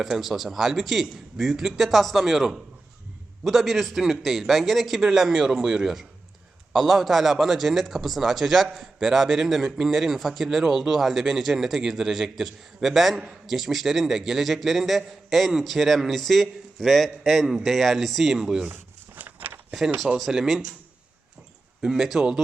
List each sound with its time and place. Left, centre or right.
0.0 s a man's voice: centre
18.7 s a sound: right
20.1 s a man's voice: centre
21.8 s speech: centre